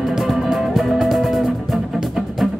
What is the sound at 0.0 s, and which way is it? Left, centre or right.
Music, centre.